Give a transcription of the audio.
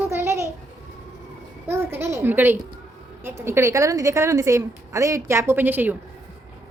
ఇక్కడ ఏ కలర్ ఉంది? ఇదే కలర్ ఉంది సేమ్. అదే క్యాప్ ఓపెన్ చేసేయు.